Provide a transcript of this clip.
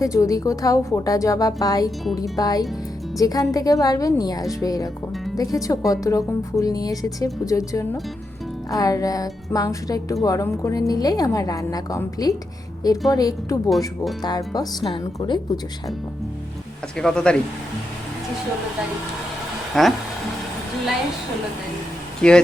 যদি কোথাও ফোটা জবা পাই, কুড়ি পাই, যেখান থেকে পারবে নিয়ে আসবে এরকম। দেখেছো কত রকম ফুল নিয়ে এসেছে পুজোর জন্য। আর মাংসটা একটু গরম করে নিলেই আমার রান্না কমপ্লিট। এরপর একটু বসবো, তারপর স্নান করে পুজো সারবো। আজকে কত তারিখ? 16 তারিখ। হ্যাঁ, জুলাইয়ের 16 তারিখ। কি হয়েছে?